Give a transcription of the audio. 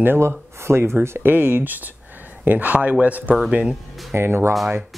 Vanilla flavors aged in High West bourbon and rye.